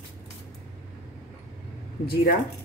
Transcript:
जीरा।